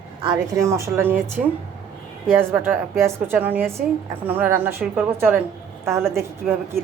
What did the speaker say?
আর এখানে মশলা নিয়েছি, পেঁয়াজ বাটা, পেঁয়াজ কুচানো নিয়েছি। এখন আমরা রান্না শুরু করব। চলেন তাহলে দেখি কীভাবে কী।